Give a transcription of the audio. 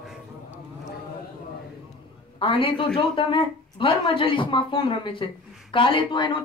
આને તો જો તમે, ભર મજલિસમાં ફોન રમે છે. કાલે તો એનો.